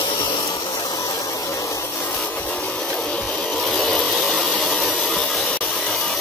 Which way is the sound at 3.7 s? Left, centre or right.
Centre.